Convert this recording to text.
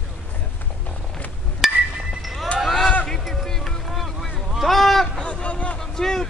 Keep your feet moving with the wind. Talk. 2.